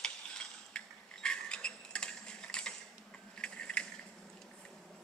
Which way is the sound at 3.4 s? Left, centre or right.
Centre.